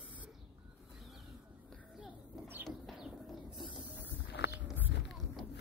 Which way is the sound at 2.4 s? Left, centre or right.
Right.